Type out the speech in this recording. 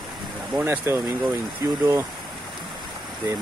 La Mona este domingo 21 de